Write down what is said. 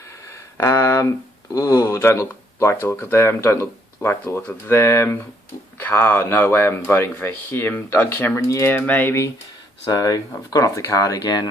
Ooh, don't look like the look of them. Don't look like the look of them. Carr, no way I'm voting for him. Doug Cameron, yeah, maybe. So I've gone off the card again.